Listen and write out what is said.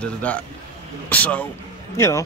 So, you know.